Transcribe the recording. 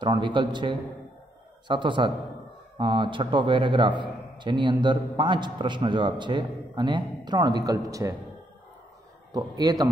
ત્રણ વિકલ્પ છે. સાથોસાથ છઠ્ઠો પેરેગ્રાફ, જેની અંદર પાંચ પ્રશ્ન જવાબ છે અને ત્રણ વિકલ્પ છે, તો એ તમારે.